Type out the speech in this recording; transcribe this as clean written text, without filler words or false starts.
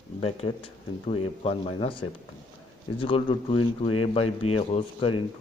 Bracket into F1 minus F2 is equal to 2 into A by B A whole square into.